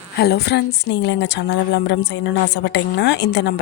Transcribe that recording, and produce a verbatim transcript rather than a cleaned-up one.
Hello friends, நீங்கள் எங்கள் சேனலை விளம்பரம் செய்யணும்னு ஆசைப்பட்டீங்கன்னா இந்த நம்பர்.